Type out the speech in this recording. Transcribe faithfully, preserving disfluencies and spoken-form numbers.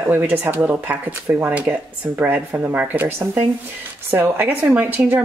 That way we just have little packets if we wanna get some bread from the market or something. So I guess we might change our